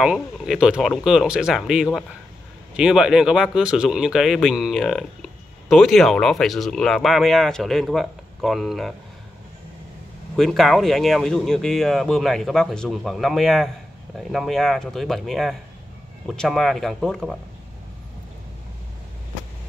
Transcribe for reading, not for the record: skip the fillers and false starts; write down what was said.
Cái tuổi thọ động cơ nó sẽ giảm đi các bạn. Chính vì vậy nên các bác cứ sử dụng những cái bình tối thiểu nó phải sử dụng là 30A trở lên các bạn. Còn khuyến cáo thì anh em ví dụ như cái bơm này thì các bác phải dùng khoảng 50A. Đấy, 50A cho tới 70A, 100A thì càng tốt các bạn.